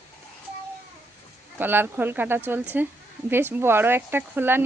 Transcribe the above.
কলার খোল কাটা চলছে, বেশ বড় একটা খোলা।